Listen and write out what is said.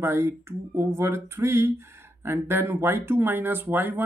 by 2 over 3, and then y2 minus y1.